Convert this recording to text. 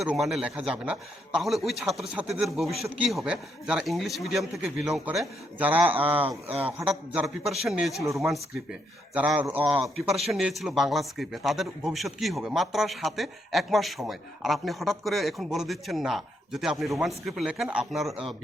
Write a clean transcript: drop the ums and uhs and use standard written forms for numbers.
রোমানে লেখা যাবে না, তাহলে ওই ছাত্রছাত্রীদের ভবিষ্যৎ কী হবে যারা ইংলিশ মিডিয়াম থেকে বিলং করে, যারা হঠাৎ যারা প্রিপারেশন নিয়েছিল রোমান স্ক্রিপ্টে, যারা প্রিপারেশন নিয়েছিল বাংলা স্ক্রিপ্টে, তাদের ভবিষ্যৎ কী হবে? মাত্র আর হাতে এক মাস সময়, আর আপনি হঠাৎ করে এখন বলে দিচ্ছেন না, যদি আপনি রোমান স্ক্রিপ্টে লেখেন আপনার।